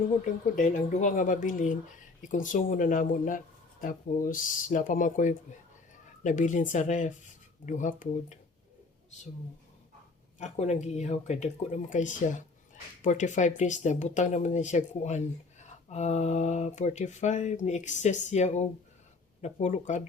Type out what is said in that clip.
Tungod lang ko dahil ang duha nga mabilin, ikonsumo na namo na. Tapos naa pa man ko'y nabilin sa ref, duha pod. So ako nang giihaw kay dagko naman kay siya. 45 days na butang naman na siya kuan. 45 ni excess siya og napulo ka.